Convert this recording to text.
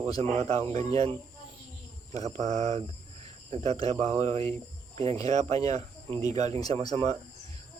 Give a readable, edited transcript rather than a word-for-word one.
Ko sa mga taong ganyan na kapag nagtatrabaho ay pinaghirapan niya, hindi galing sa masama.